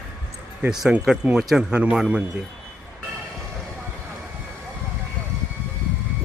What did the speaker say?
हे संकटमोचन हनुमान मंदिर.